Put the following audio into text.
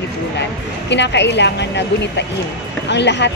Lipunan, kinakailangan na gunitain ang lahat.